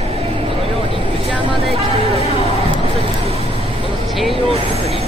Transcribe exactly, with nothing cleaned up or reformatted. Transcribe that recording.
このように宇治山田駅というのは本当にこの西洋造り。